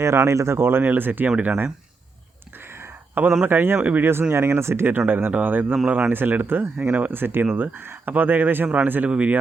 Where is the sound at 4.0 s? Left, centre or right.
Right.